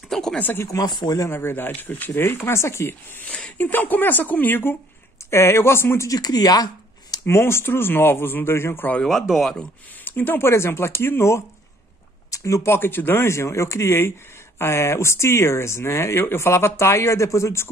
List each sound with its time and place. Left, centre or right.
0.1 s a sound: centre
0.7 s speech: left
1.3 s speech: left
3.3 s speech: left
6.0 s speech: left
7.2 s speech: left
9.3 s speech: centre
10.0 s speech: left
12.3 s a sound: left
12.6 s speech: left